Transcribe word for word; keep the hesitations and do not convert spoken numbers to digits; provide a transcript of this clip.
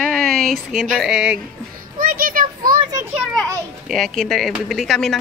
Guys, Kinder Egg. Look at the four Kinder Egg. Yeah, Kinder Egg. Bibili kami ng